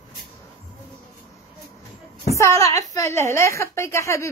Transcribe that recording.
ساره عفان، لا يخطيك حبيبي.